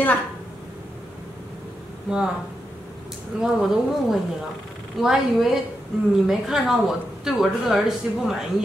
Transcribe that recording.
来。妈，你看我都误会你了，我还以为你没看上我，对我这个儿媳不满意。